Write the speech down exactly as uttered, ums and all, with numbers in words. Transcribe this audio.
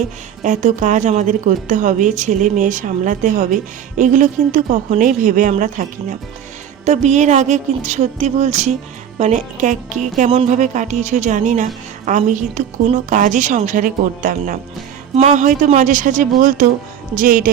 এত কাজ আমাদের করতে হবে, ছেলে মেয়ে সামলাতে হবে, এগুলো কিন্তু কখনোই ভেবে আমরা থাকি না। তো বিয়ের আগে কিন্তু সত্যি বলছি, মানে কে কেমনভাবে কাটিয়েছো জানি না, আমি কিন্তু কোনো কাজই সংসারে করতাম না। মা হয়তো মাঝে সাঝে বলতো যে এটা।